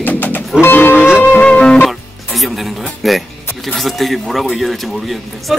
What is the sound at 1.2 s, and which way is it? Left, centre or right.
Speech, left.